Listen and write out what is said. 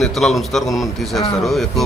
విత్తనాలు ఉంచుతారు, కొంతమంది తీసేస్తారు. ఎక్కువ.